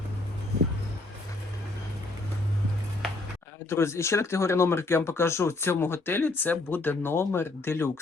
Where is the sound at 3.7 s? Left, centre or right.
Centre.